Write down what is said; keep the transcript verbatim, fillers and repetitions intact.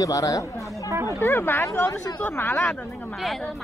이게 마라야? 这是麻椒，这是做麻辣的那个麻的。